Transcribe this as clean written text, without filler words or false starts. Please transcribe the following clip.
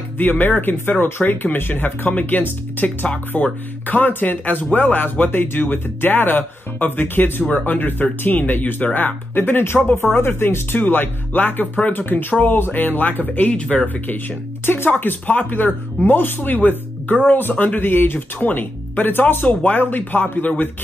The American Federal Trade Commission have come against TikTok for content as well as what they do with the data of the kids who are under 13 that use their app. They've been in trouble for other things too, like lack of parental controls and lack of age verification. TikTok is popular mostly with girls under the age of 20, but it's also wildly popular with